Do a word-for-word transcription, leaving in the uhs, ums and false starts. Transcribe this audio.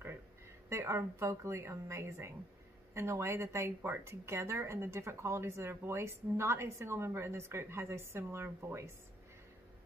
Group. They are vocally amazing. And the way that they work together and the different qualities of their voice, not a single member in this group has a similar voice.